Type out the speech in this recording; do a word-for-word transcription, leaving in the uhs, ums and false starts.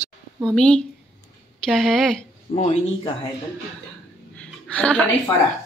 Mummy क्या है? मोहिनी का है, नहीं फरा।